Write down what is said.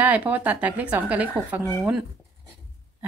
ได้ เพราะว่าตัดจากเลข2กับเลข6ฝั่งนู้น